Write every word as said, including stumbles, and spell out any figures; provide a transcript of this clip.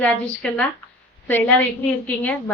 Rajesh Khanna. So எல்லாரும் எப்படி இருக்கீங்க?